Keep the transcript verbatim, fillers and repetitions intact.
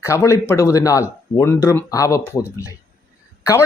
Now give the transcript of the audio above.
கவலைப்படுவதனால் ஒன்றும் ஆவப்போவதில்லை. கவலை.